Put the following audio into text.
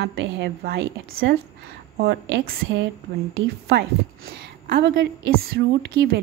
पे है y itself और x है 25। अब अगर इस रूट की।